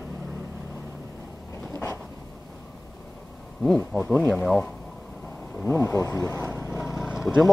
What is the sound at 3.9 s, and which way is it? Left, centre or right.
Speech, centre.